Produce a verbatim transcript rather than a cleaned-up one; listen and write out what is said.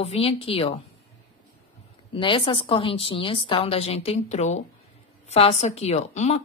Vou vir aqui, ó, nessas correntinhas, tá? Onde a gente entrou, faço aqui, ó, uma